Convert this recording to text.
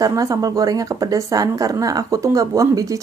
Karena sambal gorengnya kepedesan, karena aku tuh nggak buang biji.